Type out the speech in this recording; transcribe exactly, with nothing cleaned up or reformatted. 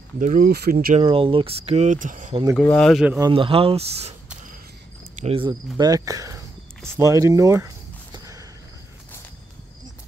The roof in general looks good on the garage and on the house. There is a back sliding door.